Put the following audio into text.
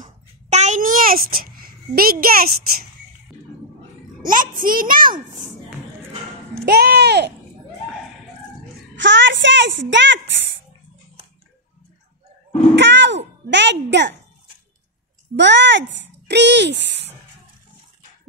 Tiniest, biggest. Let's see nouns. Day, horses, ducks, cow, bed, birds, trees.